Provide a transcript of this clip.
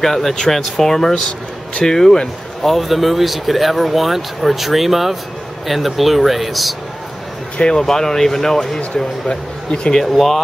Got the Transformers 2 and all of the movies you could ever want or dream of, and the Blu-rays. And Caleb, I don't even know what he's doing, but you can get Lost.